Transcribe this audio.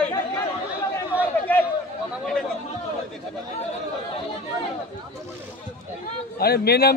আরে মেনাম।